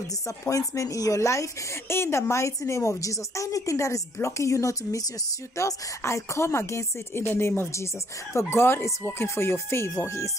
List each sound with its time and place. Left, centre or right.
0.5 s speech: left